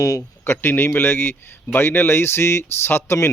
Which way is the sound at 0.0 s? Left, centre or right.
Left.